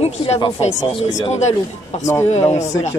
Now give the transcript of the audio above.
Nous qui l'avons fait, ce qui est scandaleux. Parce que, Non, là on sait voilà. qu'il y